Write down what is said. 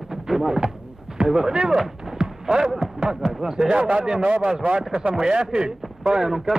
Você já tá de novo às voltas com essa mulher, filho? Pai, eu não quero.